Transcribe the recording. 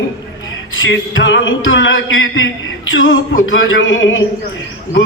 సిద్ధాంతులకిది చూపు ధ్వజం.